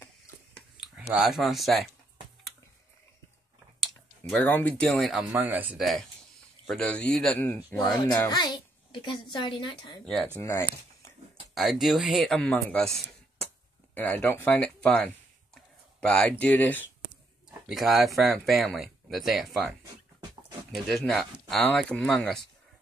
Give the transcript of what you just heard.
So I just want to say, we're going to be doing Among Us today. For those of you that want to know. Tonight, because it's already nighttime. Yeah, tonight. I do hate Among Us, and I don't find it fun. But I do this because I have friends and family that think it's fun. Because just not, I don't like Among Us.